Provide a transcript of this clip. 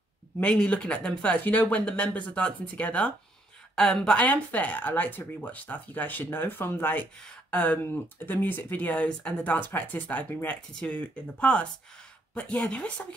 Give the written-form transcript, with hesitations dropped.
Mainly looking at them first. You know, when the members are dancing together. But I am fair. I like to rewatch stuff. You guys should know from like the music videos and the dance practice that I've been reacting to in the past. But yeah, there is something.